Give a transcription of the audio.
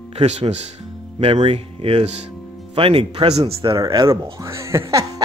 Christmas memory is finding presents that are edible.